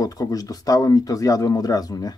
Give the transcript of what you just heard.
Od kogoś dostałem i to zjadłem od razu, nie?